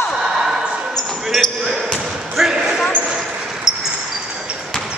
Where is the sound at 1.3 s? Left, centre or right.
Centre.